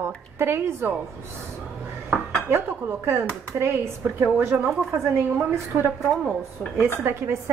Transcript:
Ó, 3 ovos. Eu tô colocando 3 porque hoje eu não vou fazer nenhuma mistura pro almoço. Esse daqui vai ser